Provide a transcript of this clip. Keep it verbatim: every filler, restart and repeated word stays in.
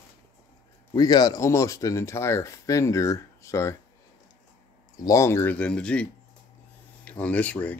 We got almost an entire fender, sorry, longer than the Jeep on this rig.